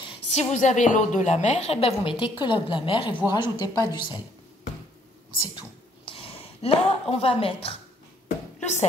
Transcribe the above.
Si vous avez l'eau de la mer, eh ben vous mettez que l'eau de la mer et vous rajoutez pas du sel. C'est tout. Là, on va mettre le sel.